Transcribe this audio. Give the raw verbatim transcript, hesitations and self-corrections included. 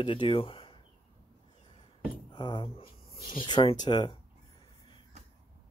To do. Um, I'm trying to.